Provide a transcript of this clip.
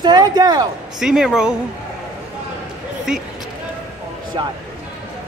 Stand down. Cement roll. See. Shot.